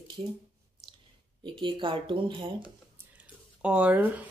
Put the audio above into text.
देखिए एक ये कार्टून है और।